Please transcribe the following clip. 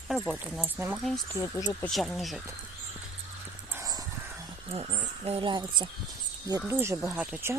Роботи у нас немає, стає дуже печально жити. Виявляється, є дуже багато часу.